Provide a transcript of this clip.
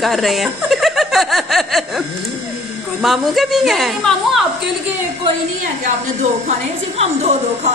कर रहे हैं। मामू के भी हैं। नहीं मामू, आपके लिए कोई नहीं है कि आपने दो खाने हैं, सिर्फ हम दो दो खा।